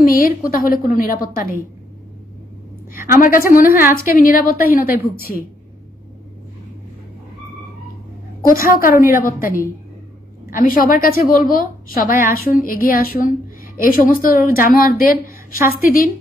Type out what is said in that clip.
মেয়ের তাহলে কোনো নিরাপত্তা নেই। আমার কাছে মনে হয় আজকে আমি নিরাপত্তাহীনতায় ভুগছি, কোথাও কারো নিরাপত্তা নেই। আমি সবার কাছে বলবো, সবাই আসুন, এগিয়ে আসুন, এই সমস্ত জানোয়ারদের শাস্তি দিন।